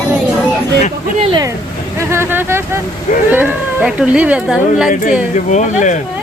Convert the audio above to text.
কখন এলেন? একটু লিবে, দারুণ লাগছে। বহুত লেট।